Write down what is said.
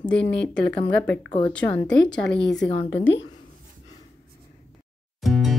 దీన్ని తిలకంగా పెట్టుకోవచ్చు, అంతే. చాలా ఈజీగా ఉంటుంది.